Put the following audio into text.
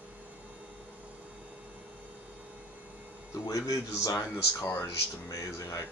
The way they designed this car is just amazing. I